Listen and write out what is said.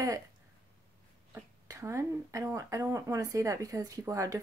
A ton. I don't want to say that because people have different